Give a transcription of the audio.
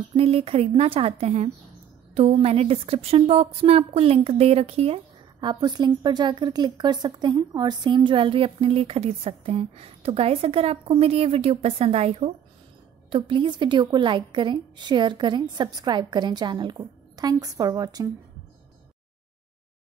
अपने लिए ख़रीदना चाहते हैं तो मैंने डिस्क्रिप्शन बॉक्स में आपको लिंक दे रखी है, आप उस लिंक पर जाकर क्लिक कर सकते हैं और सेम ज्वेलरी अपने लिए ख़रीद सकते हैं। तो गाइस, अगर आपको मेरी ये वीडियो पसंद आई हो तो प्लीज़ वीडियो को लाइक करें, शेयर करें, सब्सक्राइब करें चैनल को। Thanks for watching.